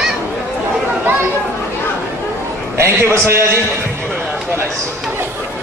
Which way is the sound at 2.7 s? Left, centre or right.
Right.